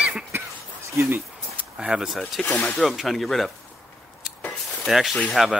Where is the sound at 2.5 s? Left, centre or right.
Centre.